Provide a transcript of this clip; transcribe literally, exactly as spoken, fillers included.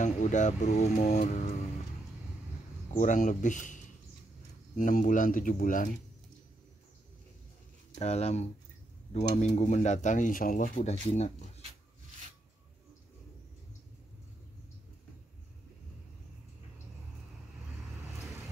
Yang udah berumur kurang lebih enam bulan tujuh bulan, dalam dua minggu mendatang insya Allah udah jinak, bos.